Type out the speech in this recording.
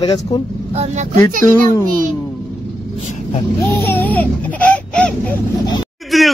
School और मैं खुद चली जाऊंगी।